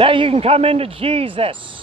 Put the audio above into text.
That you can come into Jesus.